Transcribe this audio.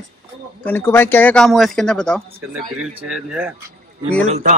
तो निक्कू भाई क्या क्या काम हुआ इसके अंदर बताओ। इसके अंदर ग्रिल चेंज है, ये मॉडल था।